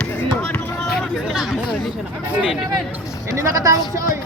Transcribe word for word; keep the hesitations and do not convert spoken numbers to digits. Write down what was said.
Hindi, hindi. Hindi nakatawag siya, oy.